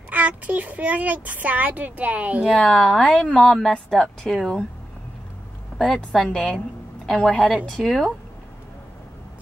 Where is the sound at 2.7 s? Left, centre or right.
Centre.